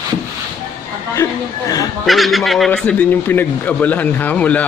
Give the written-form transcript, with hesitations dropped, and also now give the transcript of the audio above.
Abangan niyo po. Abangan. Uy, 5 oras na din yung pinag-abalahan ha, mula.